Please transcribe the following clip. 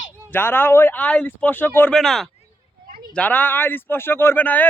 যারা ওই আইল স্পর্শ করবে না, যারা আইল স্পর্শ করবে না।